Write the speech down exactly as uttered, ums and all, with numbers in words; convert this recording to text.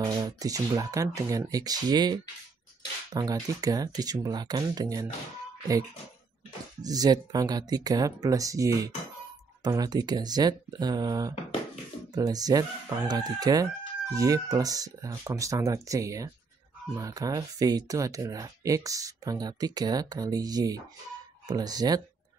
Dijumlahkan dengan X Y pangkat tiga dijumlahkan dengan X Z pangkat tiga plus Y pangkat tiga Z eh, plus Z pangkat tiga Y plus eh, konstanta C ya. Maka V itu adalah X pangkat tiga kali Y plus Z.